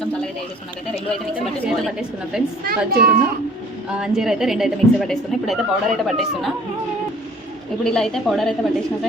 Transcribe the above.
చల్లగా అయితే వేసేసుకున్నాకైతే రెండు అయితే మిక్సీ పట్టేసుకున్నా ఫ్రెండ్స్. ఖర్జూరును అంజీర్ అయితే రెండు అయితే మిక్సీ పట్టేసుకున్నా. ఇప్పుడైతే పౌడర్ అయితే పట్టేస్తున్నా. ఇప్పుడు ఇలా అయితే పౌడర్ అయితే పట్టేసిన.